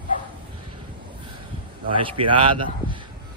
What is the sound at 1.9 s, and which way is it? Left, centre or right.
A man's voice, centre.